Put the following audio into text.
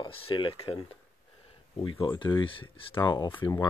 Silicone. All you got to do is start off in one.